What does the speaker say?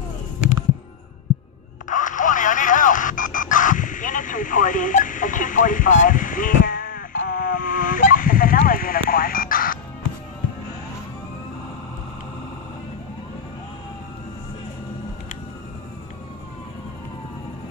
Code 20, I need help. Units reporting a 245 near the Vanilla Unicorn.